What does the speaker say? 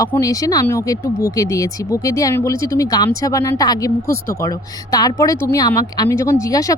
তখন এসে না আমি ওকে একটু বকে দিয়েছি। বকে দিয়ে আমি বলেছি তুমি গামছা বানানটা আগে মুখস্থ করো, তারপরে তুমি আমাকে, আমি যখন জিজ্ঞাসা।